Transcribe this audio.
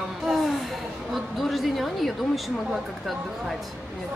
Вот до рождения Ани я дома еще могла как-то отдыхать. Мне